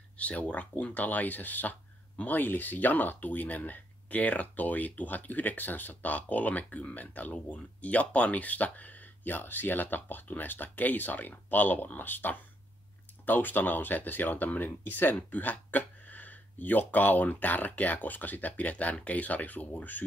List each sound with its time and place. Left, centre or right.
0.2 s speech: left